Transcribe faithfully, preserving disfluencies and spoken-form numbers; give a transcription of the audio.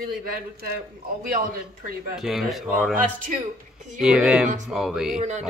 Really bad with that. We all did pretty bad. James Harden. Well, us two. You Even Ollie.